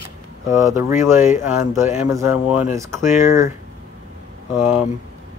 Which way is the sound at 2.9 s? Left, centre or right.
Left.